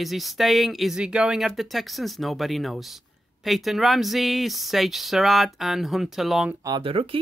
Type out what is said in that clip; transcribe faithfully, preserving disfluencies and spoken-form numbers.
Is he staying? Is he going at the Texans? Nobody knows. Peyton Ramsey, Sage Surratt, and Hunter Long are the rookies.